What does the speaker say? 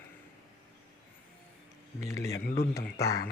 มีเหรียญรุ่นต่างๆ